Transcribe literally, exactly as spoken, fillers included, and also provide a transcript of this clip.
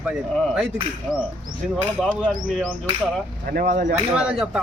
రైతుకి. ఆ, దీనివల్ల బాబు గారికి మీరు ఏమైనా చెబుతారా? ధన్యవాదాలు. ధన్యవాదాలు చెప్తా.